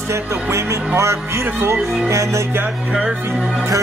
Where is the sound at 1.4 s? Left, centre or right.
Right.